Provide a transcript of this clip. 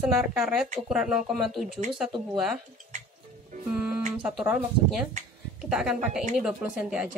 Senar karet ukuran 0,7 satu buah, satu roll maksudnya. Kita akan pakai ini 20 cm aja.